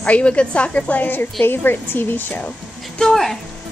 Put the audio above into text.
Are you a good soccer player? What is your favorite TV show? Dora.